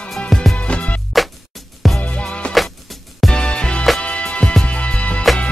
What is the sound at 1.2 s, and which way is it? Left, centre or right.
Music, centre.